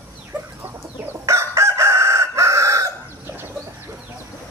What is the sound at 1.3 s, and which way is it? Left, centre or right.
Chicken, right.